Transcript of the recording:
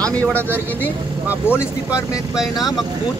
హామీ ఇవ్వడం జరిగింది. మా పోలీస్ డిపార్ట్మెంట్ పైన మాకు పూర్తి.